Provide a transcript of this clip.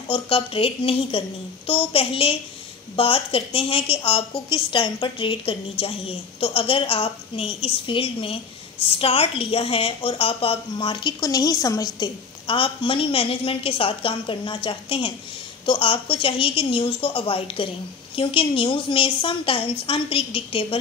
और कब ट्रेड नहीं करनी। तो पहले बात करते हैं कि आपको किस टाइम पर ट्रेड करनी चाहिए। तो अगर आपने इस फील्ड में स्टार्ट लिया है और आप मार्केट को नहीं समझते, आप मनी मैनेजमेंट के साथ काम करना चाहते हैं, तो आपको चाहिए कि न्यूज़ को अवॉइड करें, क्योंकि न्यूज़ में समटाइम्स अनप्रिडिक्टेबल।